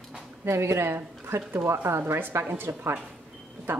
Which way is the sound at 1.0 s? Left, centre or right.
Right.